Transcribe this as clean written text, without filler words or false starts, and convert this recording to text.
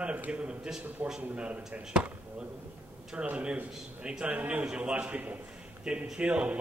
Of give them a disproportionate amount of attention. Well, turn on the news. Anytime the news, you'll watch people getting killed.